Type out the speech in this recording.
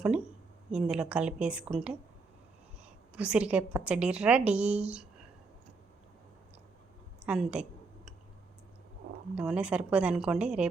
ఇందులో కలిపేసుకుంటే ఉసిరికాయ పచ్చడి రెడీ. అంతే. నూనె సరిపోదనుకోండి. రేపు.